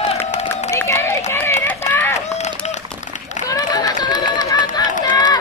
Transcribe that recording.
いけるいける、皆さん、そのままそのまま頑張って。